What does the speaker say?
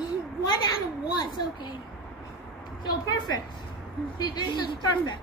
1 out of 1. It's okay. So perfect. He thinks it's perfect.